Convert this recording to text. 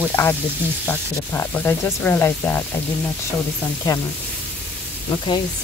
Would add the beef back to the pot, but I just realized that I did not show this on camera. Okay,